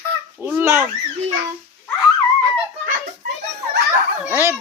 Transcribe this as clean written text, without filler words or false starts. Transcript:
Urlaub. Ey.